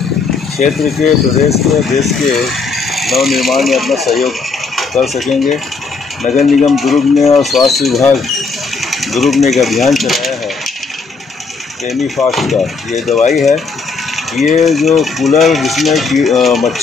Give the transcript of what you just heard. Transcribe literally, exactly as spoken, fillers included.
क्षेत्र के, प्रदेश के और देश के नवनिर्माण में अपना सहयोग कर सकेंगे। नगर निगम दुर्ग ने और स्वास्थ्य विभाग दुर्ग ने एक अभियान चलाया है टेमीफास्ट का। ये दवाई है, ये जो कूलर जिसमें मच्छर।